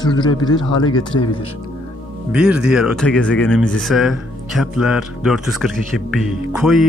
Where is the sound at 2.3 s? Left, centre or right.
Centre.